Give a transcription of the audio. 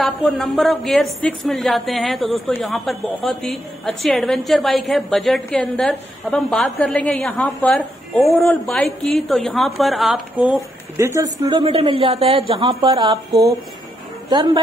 आपको number of gear 6 मिल जाते हैं। तो दोस्तों यहाँ पर बहुत ही अच्छी एडवेंचर बाइक है बजट के अंदर। अब हम बात कर लेंगे यहाँ पर ओवरऑल बाइक की। तो यहाँ पर आपको डिजिटल स्पीडोमीटर मिल जाता है, जहां पर आपको टर्न बाय